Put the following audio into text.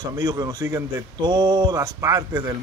Amigos que nos siguen de todas partes del